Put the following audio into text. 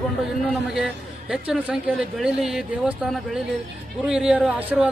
ಇನ್ನೂ ನಮಗೆ ಹೆಚ್ಚಿನ ಸಂಖ್ಯೆಯಲ್ಲಿ ಬೆಳೀಲಿ, ಈ ದೇವಸ್ಥಾನ ಬೆಳೀಲಿ, ಗುರು ಹಿರಿಯರು ಆಶೀರ್ವಾದ.